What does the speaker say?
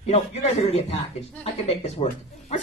You know, you guys are going to be a package. I can make this work. Aren't